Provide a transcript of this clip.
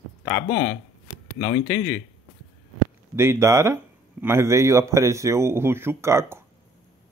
Tá bom. Não entendi. Deidara, mas veio, apareceu o Shukaku.